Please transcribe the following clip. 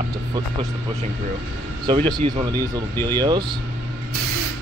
To push the bushing through. So we just use one of these little dealios.